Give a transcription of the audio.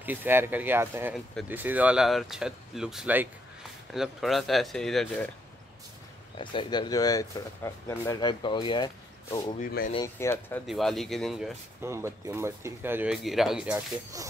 की सैर करके आते हैं। तो this is all our छत लुक्स लाइक, मतलब थोड़ा सा ऐसे इधर जो है, ऐसा इधर जो है थोड़ा सा गंदा टाइप का हो गया है, तो वो भी मैंने ही किया था दिवाली के दिन जो है, मोमबत्ती वोमबत्ती का जो है गिरा गिरा के।